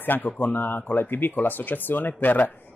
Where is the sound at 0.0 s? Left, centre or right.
Left.